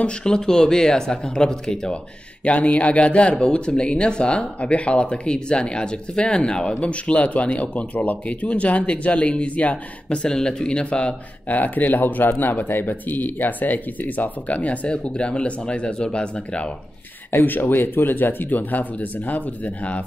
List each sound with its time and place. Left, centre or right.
0.0 s speech: centre
2.4 s speech: left
17.3 s speech: left